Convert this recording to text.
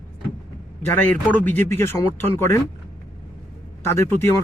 যারা এরপরও বিজেপিকে সমর্থন করেন তাদের প্রতি আমার